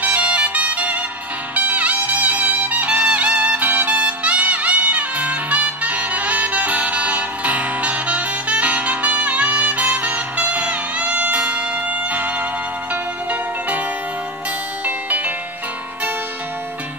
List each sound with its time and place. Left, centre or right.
0.0 s music: right
14.9 s music: right